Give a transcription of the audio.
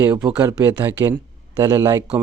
উপকার পেয়ে থাকেন তাহলে লাইক, কমেন্ট।